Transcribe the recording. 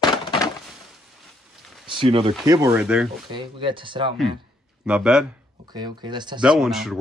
See another cable right there. Okay, we got to test it out, man. Not bad. Okay, let's test this one out. That one should